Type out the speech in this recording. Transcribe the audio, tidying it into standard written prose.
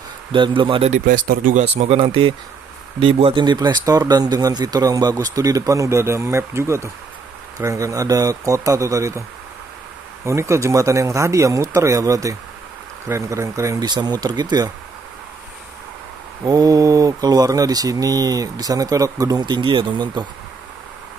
Dan belum ada di Play Store juga. Semoga nanti dibuatin di Play Store dan dengan fitur yang bagus. Tuh di depan udah ada map juga tuh. Keren-keren, ada kota tuh tadi tuh. Oh, ini ke jembatan yang tadi ya, muter ya berarti. Keren keren keren, bisa muter gitu ya. Oh, keluarnya di sini. Di sana itu ada gedung tinggi ya teman-teman tuh.